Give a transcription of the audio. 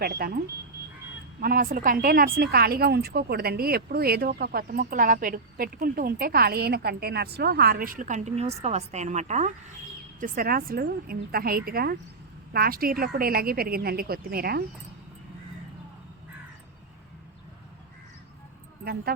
పెడతాను. మనం అసలు కంటైనర్స్ని ఖాళీగా ఉంచుకోకూడదండి. ఎప్పుడు ఏదో ఒక కొత్త మొక్కలు అలా పెట్టుకుంటూ ఉంటే ఖాళీ అయిన కంటైనర్స్లో హార్వెస్ట్లు కంటిన్యూస్గా వస్తాయన్నమాట. చూసారా అసలు ఎంత హైట్గా, లాస్ట్ ఇయర్లో కూడా ఇలాగే పెరిగిందండి కొత్తిమీర. ఇదంతా.